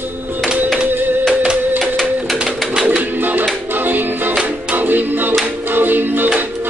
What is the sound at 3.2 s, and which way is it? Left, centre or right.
Music, right.